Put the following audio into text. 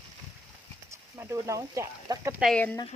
มาดูน้องจับตั๊กแตนนะคะ